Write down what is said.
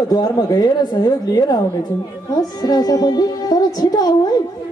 द्वारमा गएर सहयोग लिएर आउनेछु। हस् राजा बन्दी, तर छिटो आऊ है।